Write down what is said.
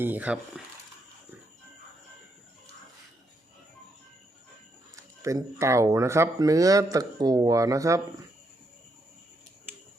นี่ครับ เป็นเต่านะครับ เนื้อตะกั่วนะครับ